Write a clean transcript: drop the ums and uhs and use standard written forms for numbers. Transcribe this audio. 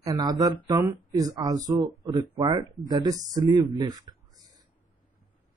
Another term is also required, that is sleeve lift.